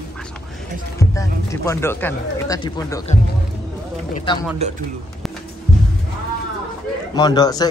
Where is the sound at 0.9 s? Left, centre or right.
Centre.